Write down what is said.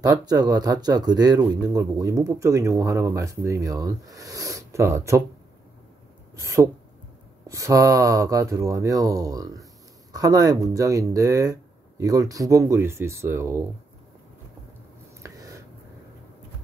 다자가 다자 그대로 있는 걸 보고, 이 문법적인 용어 하나만 말씀드리면, 자, 접속사가 들어가면 하나의 문장인데 이걸 두 번 그릴 수 있어요.